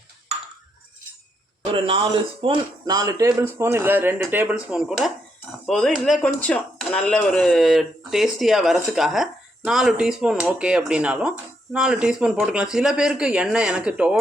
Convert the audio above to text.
ஒரு 4 spoon, 4 table spoon இல்லை 2 table spoon கூட போதும். இல்லை கொஞ்சம் நல்ல ஒரு டேஸ்டியாக வரத்துக்காக 4 டீஸ்பூன் ஓகே அப்படின்னாலும் 4 டீஸ்பூன் போட்டுக்கலாம். சில பேருக்கு எண்ணெய் எனக்கு.